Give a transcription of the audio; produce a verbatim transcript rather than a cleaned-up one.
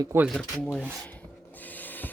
Кользер, по-моєму.